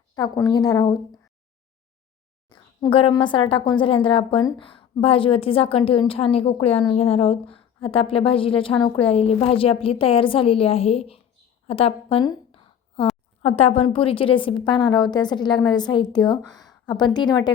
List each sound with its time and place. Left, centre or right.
0.1 s a woman's voice: centre
2.5 s a woman's voice: centre
11.7 s a sound: left
13.4 s a woman's voice: left